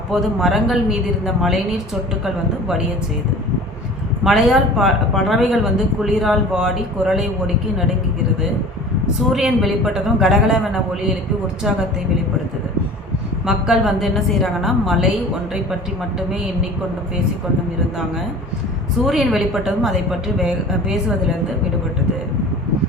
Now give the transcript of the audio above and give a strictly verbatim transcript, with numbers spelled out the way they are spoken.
அப்போது மரங்கள் மீதிருந்த மழைநீர் சொட்டுக்கள் வந்து வடியச் செய்து. மழையால் ப பறவைகள் வந்து குளிரால் வாடி குரலை ஒடுக்கி நடுங்குகிறது. சூரியன் வெளிப்பட்டதும் கடகடவென ஒலி எழுப்பி உற்சாகத்தை வெளிப்படுத்துது. மக்கள் வந்து என்ன செய்கிறாங்கன்னா, மழை ஒன்றை பற்றி மட்டுமே எண்ணிக்கொண்டும் பேசிக்கொண்டும் இருந்தாங்க. சூரியன் வெளிப்பட்டதும் அதை பற்றி வே பேசுவதிலிருந்து விடுபட்டது.